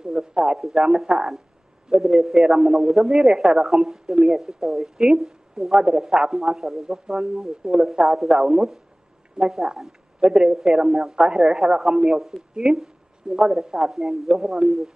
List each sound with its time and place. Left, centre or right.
0.0 s a sound: centre
0.6 s speech: centre
0.8 s speech: centre